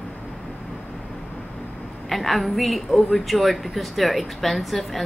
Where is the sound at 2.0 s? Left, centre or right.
Centre.